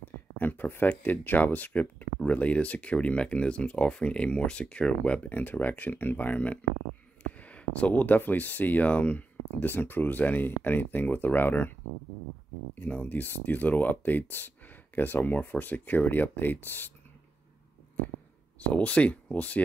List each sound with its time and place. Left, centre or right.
0.0 s speech: left
12.7 s speech: left
18.6 s speech: centre